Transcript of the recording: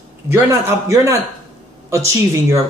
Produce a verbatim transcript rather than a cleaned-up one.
You're not up, you're not achieving your.